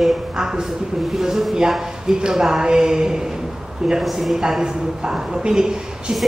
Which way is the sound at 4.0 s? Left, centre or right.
Centre.